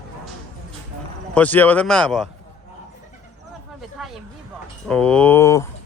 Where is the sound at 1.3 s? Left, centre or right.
Centre.